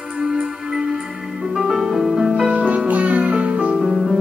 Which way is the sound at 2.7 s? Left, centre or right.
Right.